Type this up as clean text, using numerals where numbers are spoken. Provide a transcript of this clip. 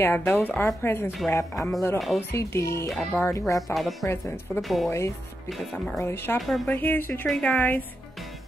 Yeah, those are presents wrapped. I'm a little OCD. I've already wrapped all the presents for the boys because I'm an early shopper. But here's the tree, guys.